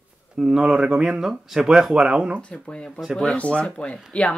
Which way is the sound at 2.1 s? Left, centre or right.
Right.